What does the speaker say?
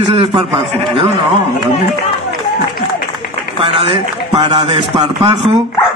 Ese desparpajo. Yo no. Para desparpajo.